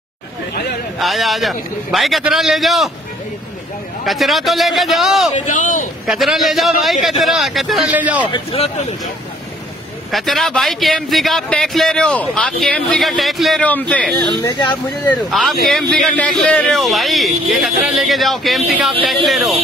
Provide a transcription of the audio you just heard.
आजा आजा भाई, कचरा ले जाओ, कचरा तो लेके जाओ, कचरा ले जाओ भाई, कचरा कचरा ले जाओ, कचरा भाई। केएमसी का आप टैक्स ले रहे हो, आप केएमसी का टैक्स ले रहे हो हमसे, आप मुझे दे रहे हो, आप केएमसी का टैक्स ले रहे हो भाई। ये कचरा लेके जाओ, केएमसी का आप टैक्स ले रहे हो।